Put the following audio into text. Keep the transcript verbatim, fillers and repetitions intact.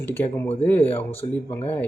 சொல்லிட்டு கேட்கும்போது அவங்க சொல்லியிருப்பாங்க.